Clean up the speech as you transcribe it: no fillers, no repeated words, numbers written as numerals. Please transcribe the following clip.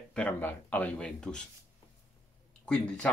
Per andare alla Juventus. Quindi diciamo.